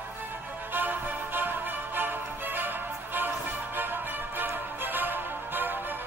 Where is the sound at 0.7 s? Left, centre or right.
Right.